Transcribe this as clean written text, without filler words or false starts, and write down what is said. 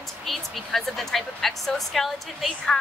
Centipedes, because of the type of exoskeleton they have.